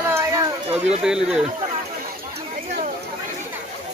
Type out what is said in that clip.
কি করতে গেলি রে?